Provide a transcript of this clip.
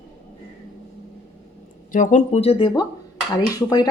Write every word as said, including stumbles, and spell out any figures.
যখন পুজো দেব আর এই সুপারিটা।